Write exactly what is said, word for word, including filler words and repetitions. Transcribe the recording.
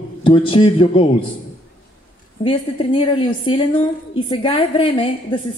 To achieve your goals. Вие сте тренирали усилено и сега е време да се.